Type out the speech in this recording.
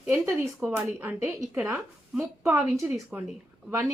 ఎంత తీసుకోవాలి అంటే ఇక్కడ 3/4 ఇంచు తీసుకోండి. 1.